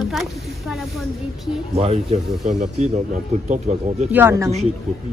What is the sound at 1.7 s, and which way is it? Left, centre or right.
Speech, centre.